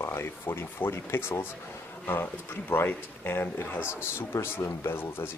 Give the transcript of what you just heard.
By 1440 pixels. It's pretty bright and it has super slim bezels, as you